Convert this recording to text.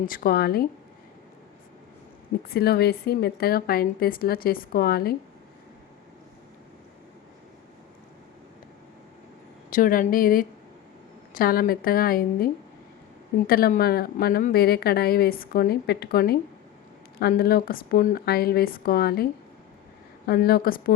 వేయించుకోవాలి. మిక్సీలో వేసి మెత్తగా ఫైన్ పేస్ట్లా చేసుకోవాలి. చూడండి, ఇది చాలా మెత్తగా అయింది. ఇంతలో మనం వేరే కడాయి వేసుకొని పెట్టుకొని అందులో ఒక స్పూన్ ఆయిల్ వేసుకోవాలి. అందులో ఒక స్పూన్.